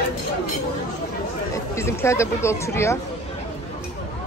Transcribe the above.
Evet, bizimkiler de burada oturuyor.